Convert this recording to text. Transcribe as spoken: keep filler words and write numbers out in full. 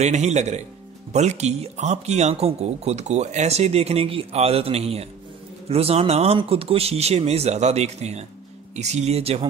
नहीं लग रहे, बल्कि आपकी आंखों को खुद को ऐसे देखने की आदत नहीं है। रोज़ाना हम खुद को शीशे में ज़्यादा देखते हैं, इसीलिए जब हम।